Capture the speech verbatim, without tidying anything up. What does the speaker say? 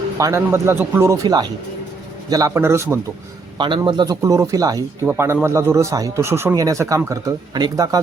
पानांमधला जो क्लोरोफिल आहे, ज्याला आपण रस म्हणतो, पानांमधला जो क्लोरोफिल आहे किंवा पानांमधला जो रस आहे तो शोषून घेण्याचं काम करतं आणि एकदा का.